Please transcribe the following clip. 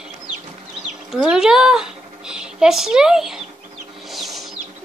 Bruda yesterday.